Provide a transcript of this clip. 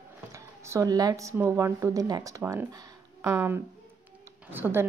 So let's move on to the next one. So the